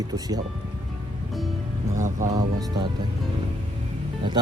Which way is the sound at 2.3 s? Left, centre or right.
Centre.